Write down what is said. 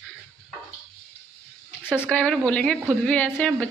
Subscriber बोलेंगे खुद भी ऐसे हैं।